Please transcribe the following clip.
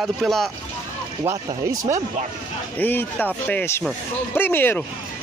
Pela Wata, é isso mesmo? Wata. Eita peste, mano. Primeiro,